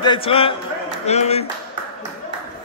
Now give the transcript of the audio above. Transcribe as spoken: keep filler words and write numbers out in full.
Day twin. You know what I mean?